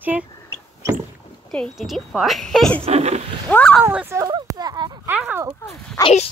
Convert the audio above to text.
2, 3. Did you fart? Whoa, so fast. Ow. I